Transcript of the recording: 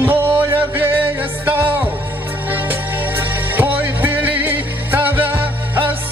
Moja vėjas tau, toj pily tave aš.